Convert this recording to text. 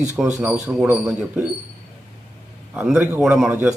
తీసుకోవాల్సిన అవసరం కూడా ఉందని చెప్పి అందరికీ కూడా మనం చేస్తాం.